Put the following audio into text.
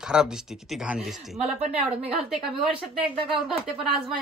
खराब दिसते, किती घाण दिसते. मला पण नाही आवडत. मी घालते का? मी वर्षात एकदा गाऊन घालते, पण आज.